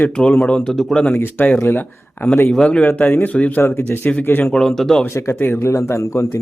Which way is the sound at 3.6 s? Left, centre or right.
Left.